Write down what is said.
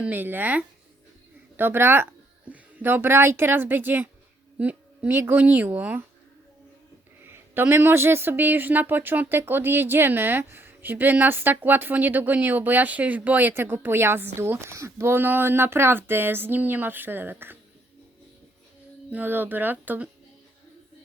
Mylę. Dobra, dobra i teraz będzie mnie goniło. To my może sobie już na początek odjedziemy, żeby nas tak łatwo nie dogoniło, bo ja się już boję tego pojazdu, bo no naprawdę z nim nie ma przelewek. No dobra, to.